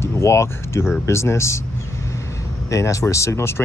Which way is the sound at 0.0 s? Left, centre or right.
Centre.